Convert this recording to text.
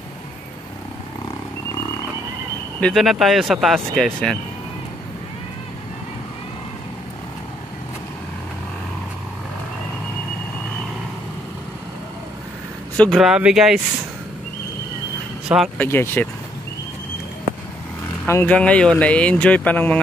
Dito na tayo sa taas guys, yan. So grabe guys. So yeah, shit. Hanggang ngayon nai-enjoy pa ng mga